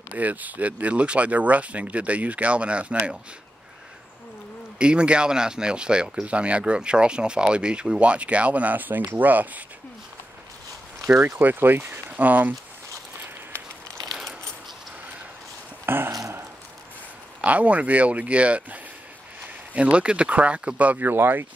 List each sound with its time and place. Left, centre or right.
0.1 s speech: right
4.7 s speech: right
11.1 s speech: right
15.8 s a sound: right
17.4 s speech: right
21.0 s speech: right